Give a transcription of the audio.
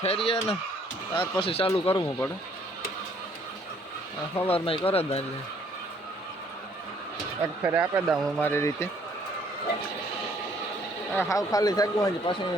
ફેરીએ ને ત્યાર પછી ચાલુ કરવું પડે. સવારમાં કરે દા, એક ફેરે આપે દઉં હું મારી રીતે. હાવ ખાલી થઈ ગયું હોય પછી.